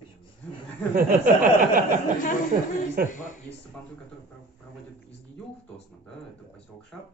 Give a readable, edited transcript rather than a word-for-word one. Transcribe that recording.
Есть Сабантуй, который проводят Изге юл в Тосно, да, это поселок Шап.